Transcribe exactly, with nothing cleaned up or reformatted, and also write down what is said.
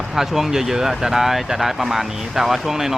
ถ้าช่วงเยอะๆจะได้จะได้ประมาณนี้ แต่ว่าช่วงน้